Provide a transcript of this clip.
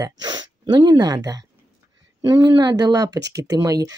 Ну не надо. Ну не надо, лапочки ты мои.